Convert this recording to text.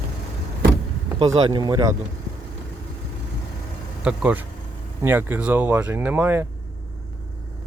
По задньому ряду також ніяких зауважень немає.